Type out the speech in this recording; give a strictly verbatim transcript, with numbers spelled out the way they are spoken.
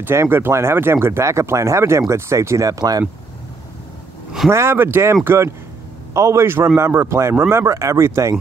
Damn good plan. Have a damn good backup plan. Have a damn good safety net plan. Have a damn good always remember plan. Remember everything.